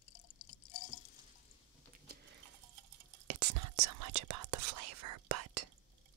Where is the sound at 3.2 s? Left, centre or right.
Right.